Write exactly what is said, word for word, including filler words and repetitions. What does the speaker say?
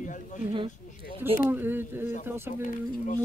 Mhm. Zresztą te osoby.